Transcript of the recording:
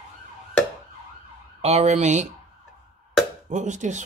RME. What was this?